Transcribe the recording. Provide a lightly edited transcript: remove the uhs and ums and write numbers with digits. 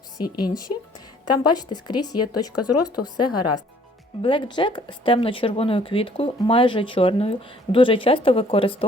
Всі інші. Там, бачите, скрізь є точка зросту, все гаразд. Black Jack з темно-червоною квіткою, майже чорною, дуже часто використовується.